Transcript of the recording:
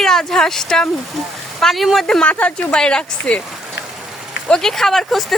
রাজহাঁসটা পানির মধ্যে মাথা চুবাই রাখছে, ওকে খাবার খুঁজতে।